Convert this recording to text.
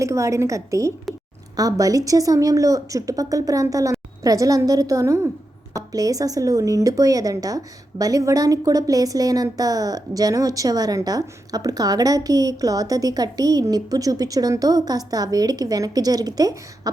వాడిన కత్తి. ఆ బలిచ్చే సమయంలో చుట్టుపక్కల ప్రాంతాల ప్రజలందరితోనూ ఆ ప్లేస్ అసలు నిండిపోయేదంట. బలి ఇవ్వడానికి కూడా ప్లేస్ లేనంత జనం వచ్చేవారంట. అప్పుడు కాగడాకి క్లాత్ అది కట్టి నిప్పు చూపించడంతో కాస్త ఆ వేడికి వెనక్కి జరిగితే.